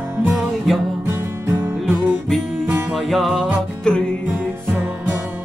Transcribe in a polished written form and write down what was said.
Моя любимая актриса.